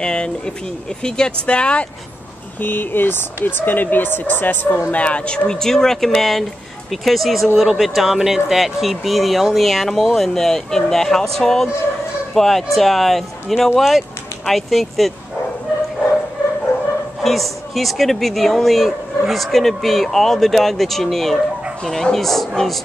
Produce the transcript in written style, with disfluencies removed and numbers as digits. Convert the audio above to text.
And if he gets that, it's going to be a successful match. We do recommend, because he's a little bit dominant, that he be the only animal in the household. But you know what? I think that he's going to be the only, he's going to be all the dog that you need. You know, he's